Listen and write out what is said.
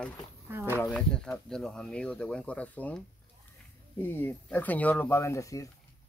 Pero a veces de los amigos de buen corazón y el Señor los va a bendecir.